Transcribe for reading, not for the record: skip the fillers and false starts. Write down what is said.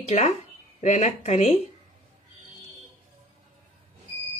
ఇట్లా వెనక్కని.